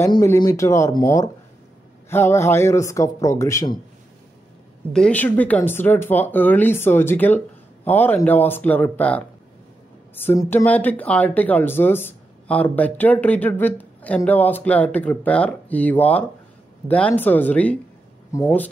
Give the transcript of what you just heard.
10 mm or more have a high risk of progression. They should be considered for early surgical or endovascular repair. Symptomatic aortic ulcers are better treated with endovascular aortic repair (EVAR) than surgery. Most